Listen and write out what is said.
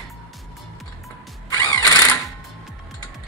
(no speech)